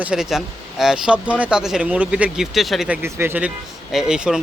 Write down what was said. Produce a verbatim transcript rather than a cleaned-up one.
শাড়ি চান, সব ধরনের তাঁতের শাড়ি, মুরব্বীদের গিফটের শাড়ি থাকবে স্পেশালি এই শোরুম।